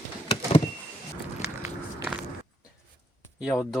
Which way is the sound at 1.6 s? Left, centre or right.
Centre.